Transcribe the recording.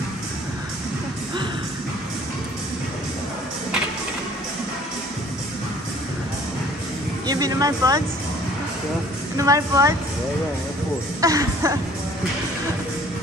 Iubi, nu mai poți? Da. Nu mai poți? Da, da, mai pot.